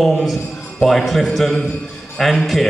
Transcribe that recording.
By Clifton and Kim.